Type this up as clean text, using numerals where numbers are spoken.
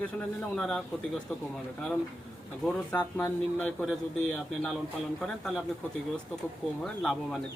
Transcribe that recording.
শুনে নিলে ওনারা ক্ষতিগ্রস্ত কম হবে। কারণ গরুর জাতমান নির্ণয় করে যদি আপনি লালন পালন করেন তাহলে আপনি ক্ষতিগ্রস্ত খুব কম হবেন, লাভবানের।